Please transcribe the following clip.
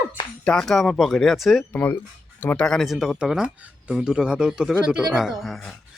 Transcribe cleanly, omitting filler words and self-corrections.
টাকা আমার পকেটে আছে, তোমার টাকা নিয়ে চিন্তা করতে হবে না। তুমি দুটো ধাঁধার উত্তর দেবে, দুটো। হ্যাঁ। হ্যাঁ।